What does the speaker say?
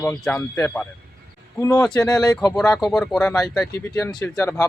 এবং জানতে পারেন। কোনো চ্যানেল এই খবরাখবর করে নাই, তাই TV10 Silchar.